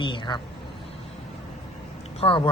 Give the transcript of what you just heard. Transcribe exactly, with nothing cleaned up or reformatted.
นี่ครับ พ่อบ่